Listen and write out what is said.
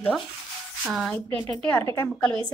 ఇప్పుడు ఏంటంటే అరటికాయ ముక్కలు వేసి.